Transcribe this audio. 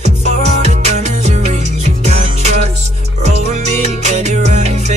For all the diamonds and rings, we got trust. Roll with me, get it right.